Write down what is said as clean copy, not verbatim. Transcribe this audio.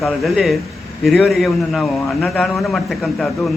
ಕಾಲದಲ್ಲಿ ಹಿರಿಯರಿಗೆ ಒಂದು ನಾವು ಅನ್ನದಾನವನ್ನು ಮಾಡ್ತಕ್ಕಂಥದ್ದು.